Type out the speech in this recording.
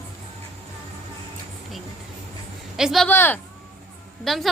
Yes Babu, Thums.